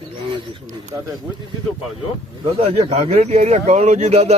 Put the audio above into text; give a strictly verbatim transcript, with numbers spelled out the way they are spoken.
દાદા, જે ઘાઘરેટી એરિયા કર્ણોજી દાદા.